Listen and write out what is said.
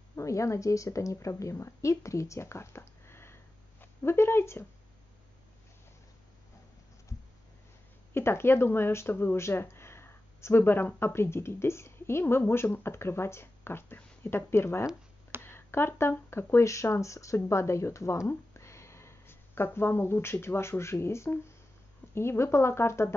Ну, я надеюсь, это не проблема. И третья карта. Выбирайте. Итак, я думаю, что вы уже с выбором определились, и мы можем открывать карты. Итак, первая карта. Какой шанс судьба дает вам? Как вам улучшить вашу жизнь? И выпала карта.